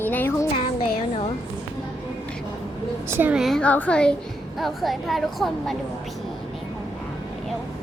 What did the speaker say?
ในห้องน้ำแล้วเนาะ ใช่ไหมเราเคยพาทุกคนมาดูผีในห้องน้ำแล้ว